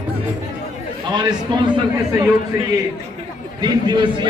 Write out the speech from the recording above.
हमारे स्पॉन्सर के सहयोग से ये 3 दिवसीय।